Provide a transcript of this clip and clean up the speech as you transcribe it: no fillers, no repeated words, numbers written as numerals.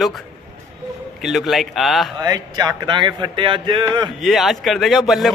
Look like आ। चक दांगे फट्टे आज। ये आज कर देगा बल्ले।